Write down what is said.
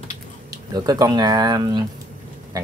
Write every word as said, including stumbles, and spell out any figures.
Được cái con uh,